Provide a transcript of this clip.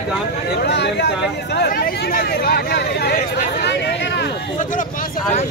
काम एक MM का।